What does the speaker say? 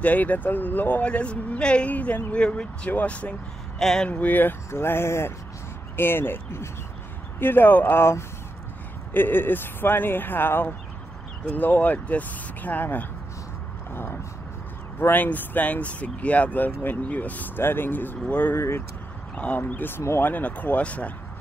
Day that the Lord has made, and we're rejoicing and we're glad in it. You know, it's funny how the Lord just kind of brings things together when you're studying His Word. This morning, of course, I